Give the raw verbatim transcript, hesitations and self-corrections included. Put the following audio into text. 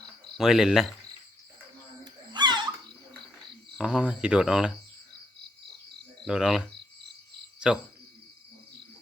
มวยเล่นแล้ว อ๋อสิโดดออกแล้ว โดดออกแล้ว โซก